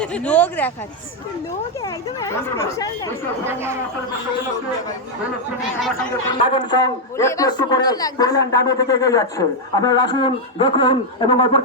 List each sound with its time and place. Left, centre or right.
0.0 s speech: centre
1.8 s a man's voice: centre
3.4 s speech: centre
6.5 s a man's voice: centre